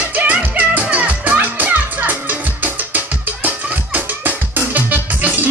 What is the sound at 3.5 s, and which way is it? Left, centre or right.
Music, right.